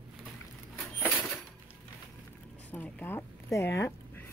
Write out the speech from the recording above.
So I got that.